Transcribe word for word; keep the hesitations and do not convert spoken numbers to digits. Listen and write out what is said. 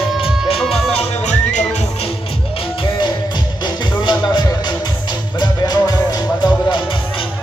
બહેનો માતાઓને વિનંતી કરું કે દેશી ઢોલના તાળે બધા બહેનો અને માતાઓ બધા.